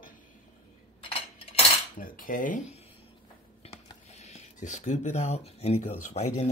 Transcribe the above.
Okay. Just scoop it out and it goes right in.